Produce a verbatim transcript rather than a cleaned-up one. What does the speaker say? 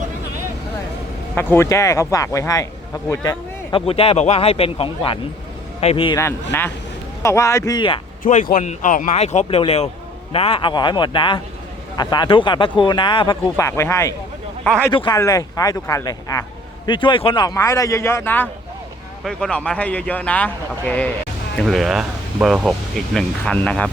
พระครูแจ้เขาฝากไว้ให้ พระครูแจ้พระครูแจ้บอกว่าให้เป็นของขวัญให้พี่นั่นนะ บอกว่าให้พี่อ่ะช่วยคนออกมาให้ครบเร็วๆนะเอาขอให้หมดนะ อ่ะสาธุกับพระครูนะ พระครูฝากไว้ให้เขาให้ทุกคันเลยเขาให้ทุกคันเลยอ่ะพี่ช่วยคนออกมาให้ได้เยอะๆนะ ช่วยคนออกมาให้เยอะๆนะโอเค ยังเหลือเบอร์หกอีกหนึ่งคันนะครับ